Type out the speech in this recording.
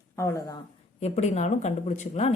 அவ்வளோதான். எப்படினாலும் கண்டுபிடிச்சிக்கலாம்.